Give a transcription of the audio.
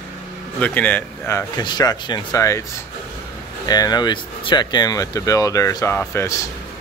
Looking at construction sites, and always check in with the builder's office.